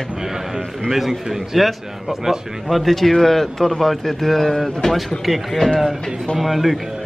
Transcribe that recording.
Amazing feelings. Yes? Yeah, it was nice feeling. What did you thought about the bicycle kick from Luc?